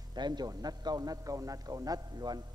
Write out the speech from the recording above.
Dai majaw, nat kau, nat kau, nat kau, nat lawan